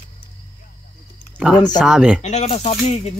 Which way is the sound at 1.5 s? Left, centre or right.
Centre.